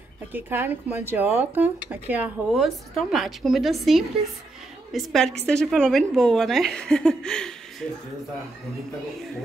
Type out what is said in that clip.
Aqui carne com mandioca, aqui arroz, tomate. Comida simples. Espero que esteja pelo menos boa, né? Com certeza, tá bonita, tá gostosa.